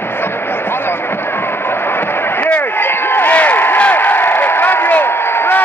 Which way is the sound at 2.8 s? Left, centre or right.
Left.